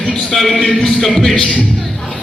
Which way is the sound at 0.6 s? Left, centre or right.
Left.